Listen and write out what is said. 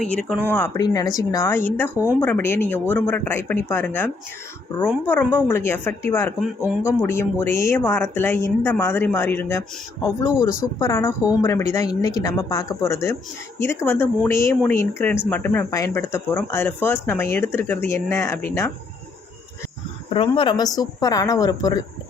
இருக்கணும் அப்படின்னு நினச்சிங்கன்னா இந்த ஹோம் ரெமடியை நீங்கள் ஒரு முறை ட்ரை பண்ணி பாருங்கள். ரொம்ப ரொம்ப உங்களுக்கு எஃபெக்டிவாக இருக்கும். உங்கள் முடியும் ஒரே வாரத்தில் இந்த மாதிரி மாறிடுங்க. அவ்வளோ ஒரு சூப்பரான ஹோம் ரெமெடி தான் இன்றைக்கி நம்ம பார்க்க போகிறது. இதுக்கு வந்து மூணே மூணு இன்க்ரீடியன்ஸ் மட்டும் நம்ம பயன்படுத்த போகிறோம். அதில் ஃபர்ஸ்ட் நம்ம எடுத்துருக்கிறது என்ன அப்படின்னா ரொம்ப ரொம்ப சூப்பரான ஒரு பொருள்.